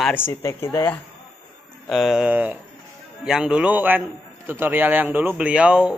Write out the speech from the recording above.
Arsitek kita ya. Yang dulu kan tutorial yang dulu beliau